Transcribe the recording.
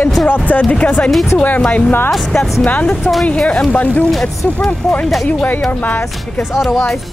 Interrupted because I need to wear my mask. That's mandatory here in Bandung. It's super important that you wear your mask because otherwise